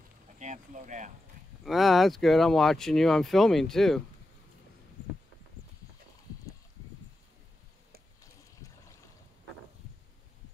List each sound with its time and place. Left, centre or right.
0.4 s speech: right
1.6 s speech: centre
8.6 s boat: centre